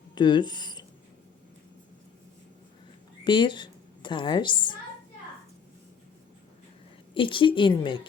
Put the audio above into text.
Düz, bir ters, 2 ilmek.